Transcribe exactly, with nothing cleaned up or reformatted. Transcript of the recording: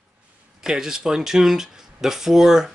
Okay, I just fine-tuned the four.